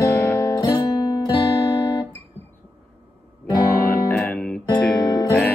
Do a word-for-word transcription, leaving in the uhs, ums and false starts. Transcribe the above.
Uh, one and two.